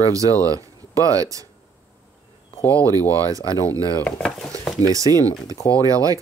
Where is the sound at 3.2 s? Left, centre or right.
Right.